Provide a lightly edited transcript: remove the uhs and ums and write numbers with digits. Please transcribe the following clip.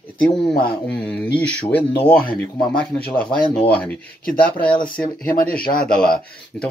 Tem um nicho enorme, com uma máquina de lavar enorme, que dá para ela ser remanejada lá. Então